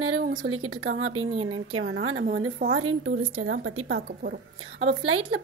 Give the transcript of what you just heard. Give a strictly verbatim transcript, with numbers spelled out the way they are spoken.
நேரம் இவங்க சொல்லிக்கிட்டு இருக்காங்க அப்படின்னு நீங்கள் நினைக்க வேணாம். நம்ம வந்து ஃபாரின் டூரிஸ்ட்டை தான் பற்றி பார்க்க போகிறோம். அப்போ ஃப்ளைட்டில்.